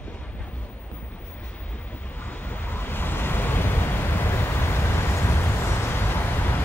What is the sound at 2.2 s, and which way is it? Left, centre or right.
Vehicle, left.